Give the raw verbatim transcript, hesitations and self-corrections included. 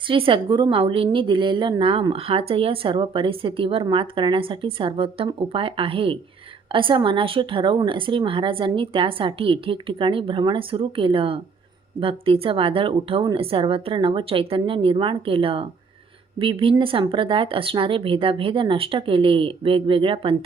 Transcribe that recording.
श्री सद्गुरू माऊलींनी दिलेलं नाम हाच या सर्व परिस्थितीवर मात करण्यासाठी सर्वोत्तम उपाय आहे, असं मनाशी ठरवून श्री महाराजांनी त्यासाठी ठिकठिकाणी भ्रमण सुरू केलं. भक्तीचं वादळ उठवून सर्वत्र नवचैतन्य निर्माण केलं. विभिन्न संप्रदायात असणारे भेदाभेद नष्ट केले. वेगवेगळ्या पंथ.